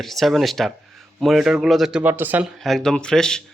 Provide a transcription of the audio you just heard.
7 star. মনিটরগুলো দেখতে পারতেছেন একদম ফ্রেশ।